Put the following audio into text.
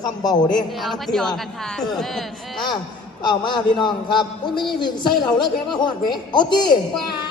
คำเบาเด้ เออ เอาเพิ่นหยอกกันค่ะ เออ เออ เอามาพี่น้องครับ โอ้ย ไม่ได้วิ่งใส่เราแล้วแกมาฮอดเว้ย เอาติ ป้า